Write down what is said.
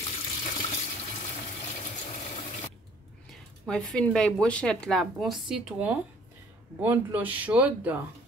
Mwen fin bay bwochèt la bon sitwon, bon dlo chod.